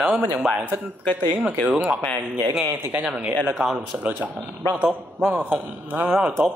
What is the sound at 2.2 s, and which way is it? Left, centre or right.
Speech, right.